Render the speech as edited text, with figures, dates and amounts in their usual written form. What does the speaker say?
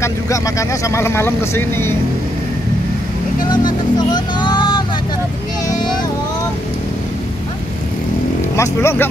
Kan juga makanya sama malam-malam ke sini. Iki lo matur suwun, Om, lancar rezeki, Om. Mas Bolo enggak.